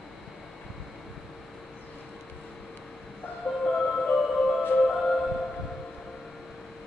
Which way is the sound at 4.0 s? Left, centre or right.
Centre.